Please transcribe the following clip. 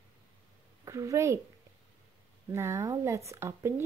Great! Now let's open.